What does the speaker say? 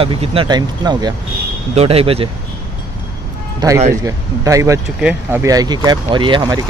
अभी कितना टाइम कितना हो गया? 2-2:30 बजे, 2:30 बज गए, 2:30 बज चुके हैं। अभी आएगी कैब और ये हमारी।